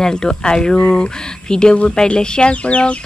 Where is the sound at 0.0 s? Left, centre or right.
Centre.